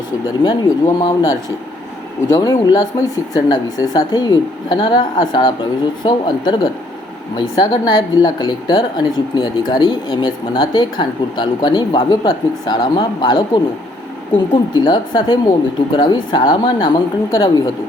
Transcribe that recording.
દરમિયાન યોજવામાં આવનાર છે. ઉજવણી ઉલ્લાસમય શિક્ષણના વિષય સાથે યોજાનારા આ શાળા પ્રવેશોત્સવ અંતર્ગત મહીસાગર નાયબ જિલ્લા કલેક્ટર અને ચૂંટણી અધિકારી MS મનાતે ખાનપુર તાલુકાની વાવ્યો પ્રાથમિક શાળામાં બાળકોનું કુમકુમ તિલક સાથે મોં મીઠું કરાવી શાળામાં નામાંકન કરાવ્યું હતું.